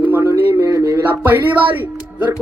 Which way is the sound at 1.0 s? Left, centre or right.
Right.